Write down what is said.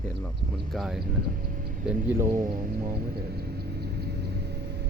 เห็นหรอกมันไกลนะครับเป็นกิโลมองไม่เห็น